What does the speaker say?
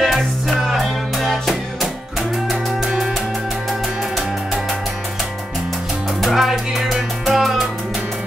Next time that you crash, I'm right here in front of you.